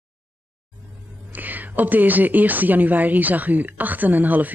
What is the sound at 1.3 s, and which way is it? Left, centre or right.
A woman's voice, right.